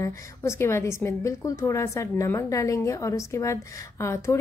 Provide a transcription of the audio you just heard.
उसके बाद इसमें बिल्कुल थोड़ा सा नमक डालेंगे और उसके बाद थोड़ी।